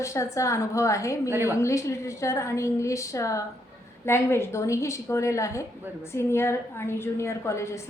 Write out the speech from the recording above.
वर्षाचा अनुभव आहे. मी अरे वा. इंग्लिश लिटरेचर आणि इंग्लिश लँग्वेज दोन्हीही शिकवलेलं आहे, सिनियर आणि ज्युनियर कॉलेजेस.